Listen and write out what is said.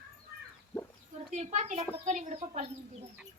परत ते पातेल्यातलं कलिंगड पप्पाला घेऊन दे बाहेर.